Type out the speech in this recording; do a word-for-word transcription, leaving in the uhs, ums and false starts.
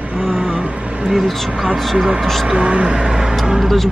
Uh, vidjet ću kad ću, zato što onda dođem.